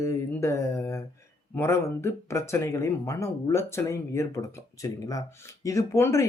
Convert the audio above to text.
இந்த முறை வந்து பிரச்சனைகளையும் மன உளைச்சலையும் ஏற்படுத்தும். சரிங்களா? இது போன்ற